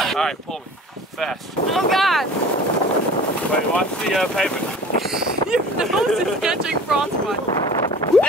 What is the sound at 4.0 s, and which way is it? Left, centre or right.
Speech, centre.